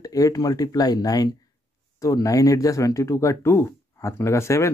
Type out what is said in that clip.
8 multiply 9, तो 9 8 जा 72 का 2, हाथ में लगा 7।